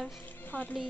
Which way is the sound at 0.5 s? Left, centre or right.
Left.